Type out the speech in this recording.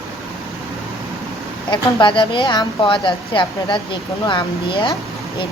এখন বাজারে আম পাওয়া যাচ্ছে, আপনারা যে কোনো আম দিয়ে।